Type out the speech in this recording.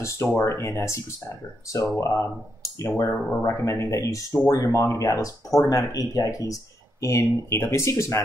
To store in a Secrets Manager. So, you know, we're recommending that you store your MongoDB Atlas programmatic API keys in AWS Secrets Manager.